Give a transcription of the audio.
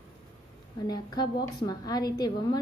અને આખા બોક્સમાં આ રીતે વમળ.